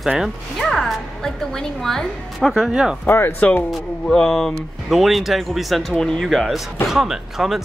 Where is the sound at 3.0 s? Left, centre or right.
Left.